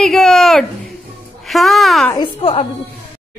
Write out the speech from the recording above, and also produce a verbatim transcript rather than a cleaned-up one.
Good. हाँ, इसको अब।